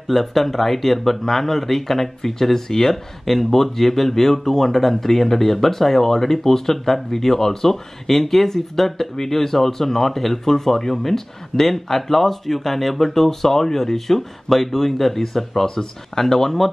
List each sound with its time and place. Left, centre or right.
0.1 s speech: centre